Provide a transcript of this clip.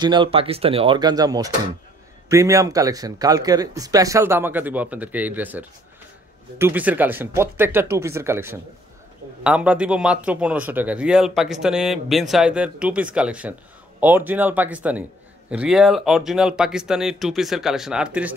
Original Pakistani organza muslin premium collection. কালকের special ধামাকা দিব আপনাদেরকে এই ড্রেসের টু পিসের কালেকশন, প্রত্যেকটা টু পিসের কালেকশন আমরা দিব মাত্র 1500 টাকা। রিয়েল পাকিস্তানি বিন সাইদের two piece collection, original Pakistani, real original Pakistani two পিসের কালেকশন। 38।